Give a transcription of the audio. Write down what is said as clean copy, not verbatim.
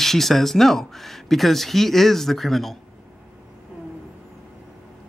She says no, because he is the criminal.